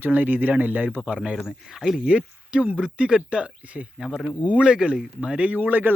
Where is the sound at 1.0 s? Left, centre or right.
Right.